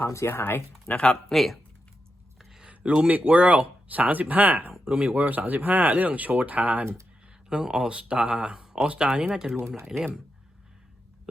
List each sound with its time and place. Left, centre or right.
0.0 s speech: left
0.3 s speech: left
0.9 s speech: centre
1.3 s speech: centre
2.4 s a sound: centre
2.6 s speech: centre
7.5 s speech: centre
9.6 s speech: right